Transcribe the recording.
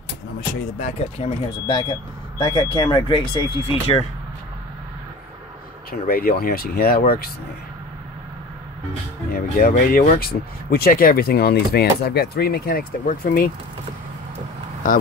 And I'm going to show you the backup camera. Here's a backup camera, great safety feature. Turn the radio on here so you can hear that works. There we go, radio works. And we check everything on these vans. I've got 3 mechanics that work for me.